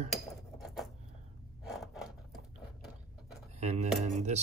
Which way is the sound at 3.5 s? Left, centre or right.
Right.